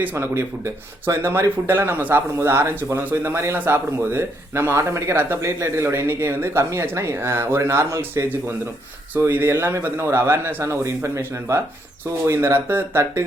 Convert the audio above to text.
பண்ணக்கூடிய food. So இந்த மாதிரி ஃபுட்டெல்லாம் நம்ம சாப்பிடும்போது, ஆரஞ்சு பழம், ஸோ இந்த மாதிரி எல்லாம் சாப்பிடும்போது நம்ம ஆட்டோமேட்டிக்காக ரத்த பிளேட்லெட்டுகளோட எண்ணிக்கை வந்து கம்மியாச்சுன்னா ஒரு நார்மல் ஸ்டேஜுக்கு வந்துடும். ஸோ இது எல்லாமே பார்த்தீங்கன்னா ஒரு அவேர்னஸான ஒரு இன்ஃபர்மேஷன் நண்பா. ஸோ இந்த ரத்த தட்டு.